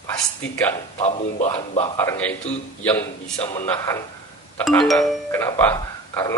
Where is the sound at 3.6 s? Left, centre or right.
Centre.